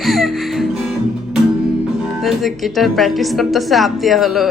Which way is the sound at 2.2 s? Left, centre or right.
Centre.